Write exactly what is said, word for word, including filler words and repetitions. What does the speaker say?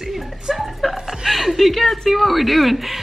You can't see what we're doing.